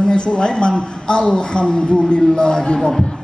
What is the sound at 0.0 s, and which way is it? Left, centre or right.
A man's voice, left.